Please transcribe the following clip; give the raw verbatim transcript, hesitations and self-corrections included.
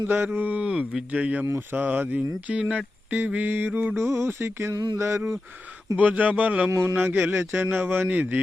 విజయము సాధించినట్టి వీరుడు సికిందరు భుజబలమున గెలిచెనవని.